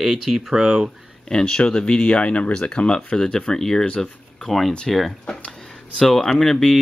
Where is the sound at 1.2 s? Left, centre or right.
Centre.